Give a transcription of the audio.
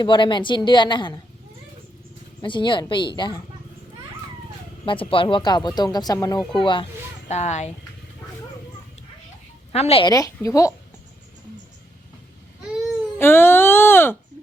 บ่ได้แม่นสิ้นเดือนนะหั่นน่ะ มันสิเยินไปอีกได้อหั่น พาสปอร์ตหัวเก่าบ่ตรงกับสำมะโนครัว ตาย ห้ามแหล่เด้ อยู่พุ เออ